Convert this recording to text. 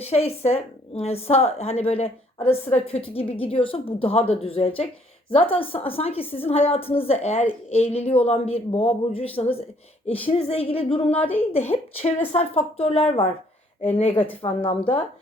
Şeyse hani böyle ara sıra kötü gibi gidiyorsa bu daha da düzelecek. Zaten sanki sizin hayatınızda eğer evliliği olan bir boğa burcuysanız eşinizle ilgili durumlar değil de hep çevresel faktörler var negatif anlamda.